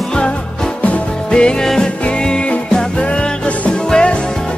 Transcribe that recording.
Bingel kid a dekesues.